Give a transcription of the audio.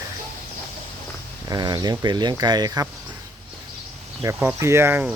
เลี้ยงเป็ดเลี้ยงไก่ครับ แบบพอเพียง